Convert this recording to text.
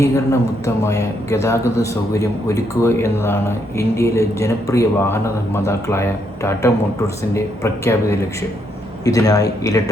മലിനീകരണമുക്തമായ ഗതാഗത സൗകര്യം ഒരുക്കുക എന്നതാണ് ഇന്ത്യയിലെ ജനപ്രിയ വാഹന നിർമ്മാതാക്കളായ ടാറ്റ മോട്ടോഴ്സിന്റെ പ്രഖ്യാപിത ലക്ഷ്യം. ഇതിനായി ഇലക്ട്രിക്.